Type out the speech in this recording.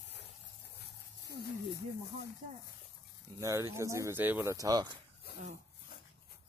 What did you give him a heart attack? No, because he was able to talk. Oh.